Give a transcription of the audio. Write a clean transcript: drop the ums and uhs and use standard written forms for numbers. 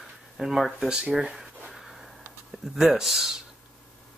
And mark this here. This.